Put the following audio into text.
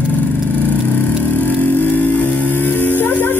小小。